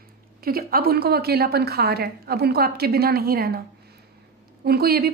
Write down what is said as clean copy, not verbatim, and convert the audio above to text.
क्योंकि अब उनको वो अकेलापन खा रहा है, अब उनको आपके बिना नहीं रहना। उनको ये भी।